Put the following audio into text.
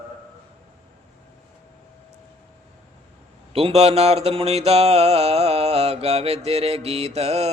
تونبا نارد منی دا گاوے تیرے گیت۔